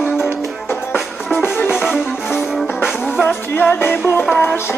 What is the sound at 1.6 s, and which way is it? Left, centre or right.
Music, centre.